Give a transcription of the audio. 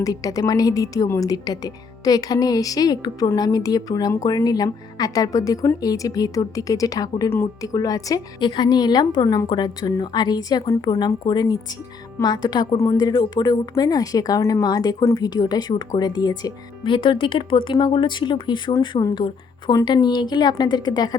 মন্দিরটাতে, মানে এই দ্বিতীয় মন্দিরটাতে। তো এখানে এসেই একটু প্রণামী দিয়ে প্রণাম করে নিলাম। আর তারপর দেখুন এই যে ভেতর দিকে যে ঠাকুরের মূর্তিগুলো আছে, এখানে এলাম প্রণাম করার জন্য। আর এই যে এখন প্রণাম করে নিচ্ছি। মা তো ঠাকুর মন্দিরের ওপরে উঠবে না, সে কারণে মা দেখুন ভিডিওটা শ্যুট করে দিয়েছে। ভেতর দিকের প্রতিমাগুলো ছিল ভীষণ সুন্দর। ফোনটা নিয়ে গেলে আপনাদেরকে দেখা।